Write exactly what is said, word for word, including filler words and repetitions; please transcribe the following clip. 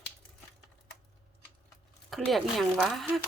เขาเรียกอหย่างวะ